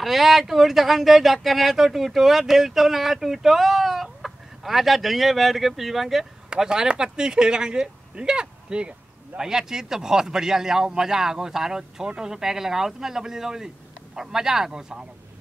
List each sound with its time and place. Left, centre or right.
0.0 s speech: centre